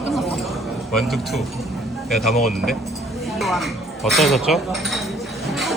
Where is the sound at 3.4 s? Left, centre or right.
Centre.